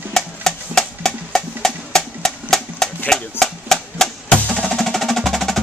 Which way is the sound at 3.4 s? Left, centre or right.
Centre.